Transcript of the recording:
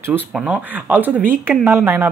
Choose பண்ணோம். Also இந்த வீக்கெண்ட்னால 9.